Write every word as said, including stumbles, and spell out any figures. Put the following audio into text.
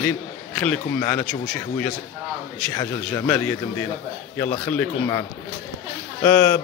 خليكم معنا تشوفوا شي حويجات، شي حاجة الجمالية ديال المدينة. يلا خليكم معنا. أه.